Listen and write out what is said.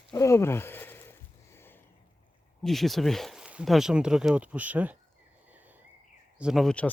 No dobra. Dzisiaj sobie dalszą drogę odpuszczę. Znowu czas.